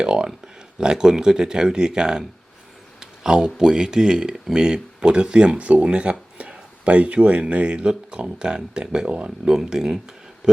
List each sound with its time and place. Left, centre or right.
0.0 s speech: centre